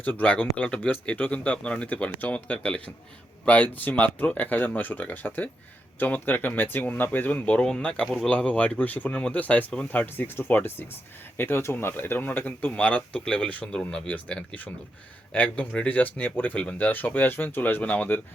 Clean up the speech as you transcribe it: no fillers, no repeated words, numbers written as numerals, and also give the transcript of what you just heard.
হচ্ছে ড্রাগন কালারটা ভিউয়ার্স, এটাও কিন্তু আপনারা নিতে পারেন, চমৎকার কালেকশন। প্রাইস দিচ্ছি মাত্র 1900 টাকা। সাথে চমৎকার একটা ম্যাচিং ওড়না পেয়ে যাবেন, বড় ওড়না, কাপড়গুলো হবে হোয়াইট গোল্ড শিফনের মধ্যে, সাইজ পাবেন 36 to 46। এটা হচ্ছে ওড়নাটা, এটার ওড়নাটা কিন্তু মারাত্মক লেভেলের সুন্দর ওড়না ভিউয়ার্স, দেখেন কি সুন্দর, একদম রেডি, জাস্ট নিয়ে পরে ফেলবেন। যারা শপে আসবেন চলে আসবেন আমাদের।